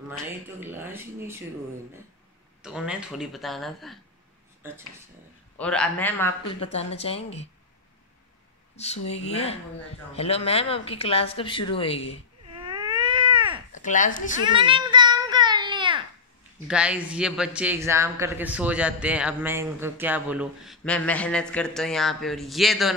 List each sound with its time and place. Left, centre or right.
0.1 s a man's voice: centre
2.6 s a man's voice: centre
5.6 s a man's voice: centre
6.6 s speech: centre
8.7 s speech: centre
12.6 s baby cry: centre
13.7 s speech: left
14.5 s baby cry: centre
16.6 s a man's voice: centre